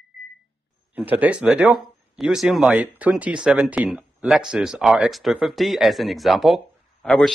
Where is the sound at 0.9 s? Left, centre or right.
Centre.